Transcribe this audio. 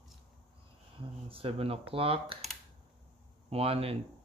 7 o'clock, 1 and